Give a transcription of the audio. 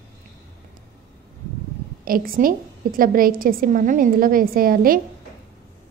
ఎగ్స్ని ఇట్లా బ్రేక్ చేసి మనం ఇందులో వేసేయాలి.